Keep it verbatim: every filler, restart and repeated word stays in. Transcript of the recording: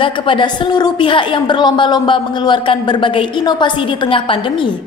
Kepada seluruh pihak yang berlomba-lomba mengeluarkan berbagai inovasi di tengah pandemi.